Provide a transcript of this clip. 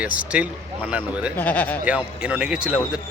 Style மன்னன் இவர். என்னோட நிகழ்ச்சியில் வந்து.